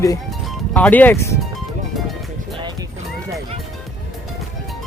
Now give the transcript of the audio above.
RDX.